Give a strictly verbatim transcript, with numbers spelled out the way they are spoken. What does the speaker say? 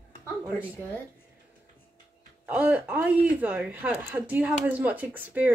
I'm pretty good. Are, are you though? How, how, do you have as much experience?